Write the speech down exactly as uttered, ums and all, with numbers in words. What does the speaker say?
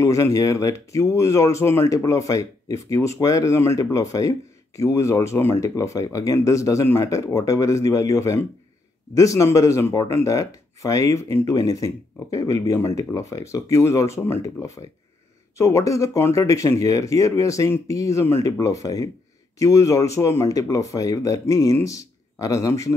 Conclusion here that q is also a multiple of five. If q square is a multiple of five, q is also a multiple of five. Again, this doesn't matter, whatever is the value of m. This number is important, that five into anything, okay, will be a multiple of five. So q is also a multiple of five. So what is the contradiction here? Here we are saying p is a multiple of five, q is also a multiple of five. That means our assumption